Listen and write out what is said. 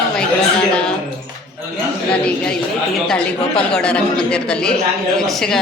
ಮೈಕ್ರೋದಾನ. ನಾನೀಗ ಇಲ್ಲಿ ತೀರ್ಥಹಳ್ಳಿ ಗೋಪಾಲಗೌಡ ರಂಗಮಂದಿರದಲ್ಲಿ ಯಕ್ಷಗಾನ.